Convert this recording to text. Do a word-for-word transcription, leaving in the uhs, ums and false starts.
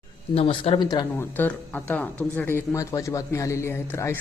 नमस्कार मित्रांनो, तर आता तुमच्यासाठी एक महत्त्वाची बातमी आलेली आहे. तर आयुष.